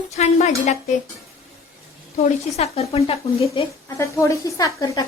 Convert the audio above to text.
छान भाजी लागते. थोडीशी साखर पण टाकून घेते. आता थोडीशी साखर टाक.